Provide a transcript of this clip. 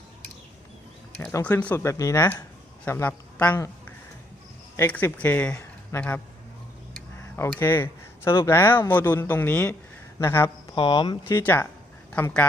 เนี่ยต้องขึ้นสุดแบบนี้นะสำหรับตั้ง X10K นะครับ โอเค สรุปแล้วโมดูลตรงนี้นะครับ พร้อมที่จะทำการ